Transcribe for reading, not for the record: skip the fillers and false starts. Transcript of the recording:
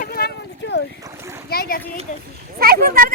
চোর। যাইতাছি যাইতাছি। সাইফুল।